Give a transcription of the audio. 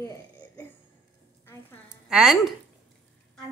I can't. And?